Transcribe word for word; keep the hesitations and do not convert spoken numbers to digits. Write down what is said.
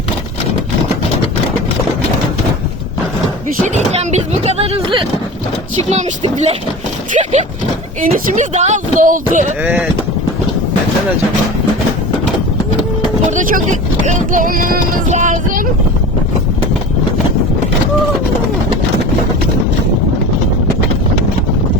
Bir şey diyeceğim, biz bu kadar hızlı çıkmamıştık bile. İnişimiz daha hızlı oldu. Evet. Neden acaba? Burada çok hızlı olmamız lazım.